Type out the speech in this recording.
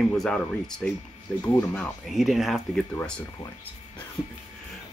Was out of reach. They booed him out, and he didn't have to get the rest of the points.